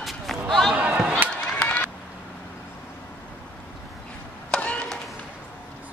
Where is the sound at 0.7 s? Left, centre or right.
Centre.